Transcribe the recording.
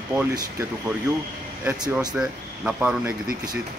Πόλης και του χωριού, έτσι ώστε να πάρουν εκδίκηση.